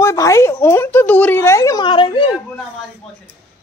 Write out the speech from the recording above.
ओए भाई ओम तो दूर ही रहेगी, मारेगी।